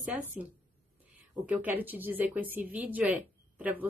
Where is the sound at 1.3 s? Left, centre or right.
Centre.